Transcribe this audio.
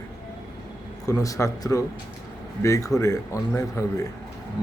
কোনো ছাত্র বেঘোরে অন্যায়ভাবে।